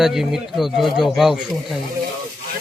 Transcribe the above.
હરાજી મિત્રો, જોજો ભાવ શું થાય.